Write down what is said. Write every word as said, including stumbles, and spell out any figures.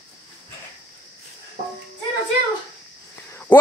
Chết rồi, chết rồi.